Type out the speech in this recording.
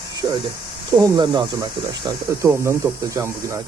Şöyle tohumlarını alacağım arkadaşlar. Tohumlarını toplayacağım bugün.